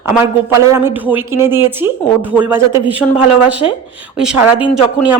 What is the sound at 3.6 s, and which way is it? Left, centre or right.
Speech, centre.